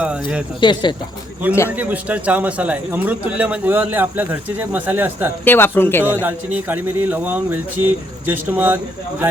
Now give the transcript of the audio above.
हे येतं. टेस्ट येतो. इम्युनिटी बुस्टर चहा मसाला आहे. अमृततुल्य म्हणजे गोव्यातले आपल्या घरचे जे मसाले असतात ते वापरून केलेले. सुंठ, दालचिनी, काळी मिरी, लवंग, वेलची, ज्येष्ठमध.